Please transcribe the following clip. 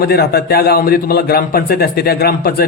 राहतात त्या गावामध्ये तुम्हाला ग्रामपंचायत असते, त्या ग्रामपंचायत.